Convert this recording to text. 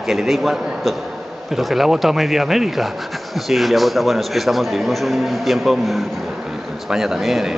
Que le da igual todo. Pero que le ha votado media América. Sí, le ha votado. Bueno, es que vivimos un tiempo en España también,